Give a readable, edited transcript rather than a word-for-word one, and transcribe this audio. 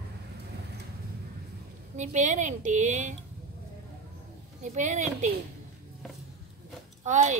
నీ పేరేంటి? నీ పేరేంటి? హాయ్.